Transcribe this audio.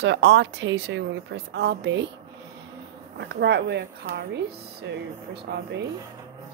So RT, so you want to press RB, like right where a car is, so you press RB.